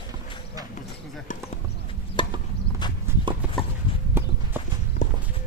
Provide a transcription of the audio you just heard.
Scuze.